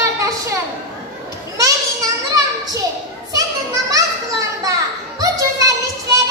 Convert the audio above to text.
Qardaşım, mən inanıram ki, sən də namaz qılanda bu gözəlliklərə.